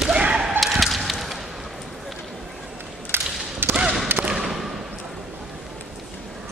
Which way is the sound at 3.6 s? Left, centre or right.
Right.